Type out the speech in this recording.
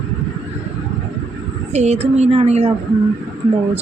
ഏത് മീനാണെങ്കിലും.